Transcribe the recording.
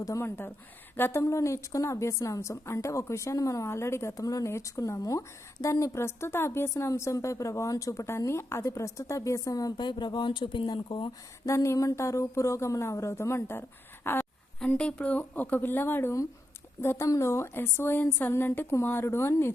అంటారు. గతంలో నేర్చుకున్న అభ్యసన అంశం అంటే ఒక విషయాన్ని మనం ఆల్రెడీ గతంలో నేర్చుకున్నాము, దాన్ని ప్రస్తుత అభ్యసన అంశంపై ప్రభావం చూపటాన్ని, అది ప్రస్తుత అభ్యసనంపై ప్రభావం చూపిందనుకో దాన్ని ఏమంటారు? పురోగమన అవరోధం అంటారు. అంటే ఇప్పుడు ఒక పిల్లవాడు గతంలో SON sun అంటే కుమారుడు అని.